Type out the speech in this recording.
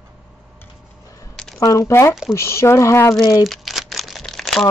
Final pack. We should have a.